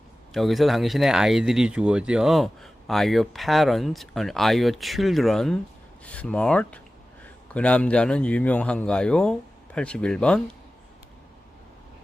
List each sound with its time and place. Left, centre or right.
0.3 s speech: centre